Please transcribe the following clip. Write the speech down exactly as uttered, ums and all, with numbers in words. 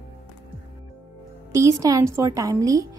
T stands for timely.